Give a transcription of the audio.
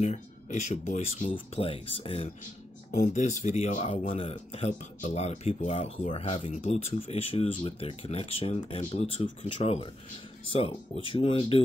It's your boy Smoove Plays, and on this video I want to help a lot of people out who are having Bluetooth issues with their connection and Bluetooth controller. So what you want to do